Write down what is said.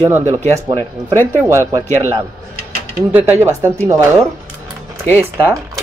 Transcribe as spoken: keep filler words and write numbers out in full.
Donde lo quieras poner, enfrente o a cualquier lado. Un detalle bastante innovador que está.